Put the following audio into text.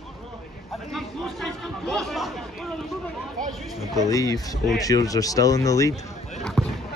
I believe Old Shields are still in the lead.